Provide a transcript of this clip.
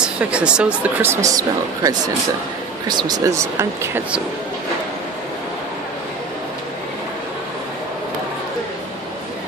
Fixes, so it's the Christmas spell, cried Santa. Christmas is uncancelled.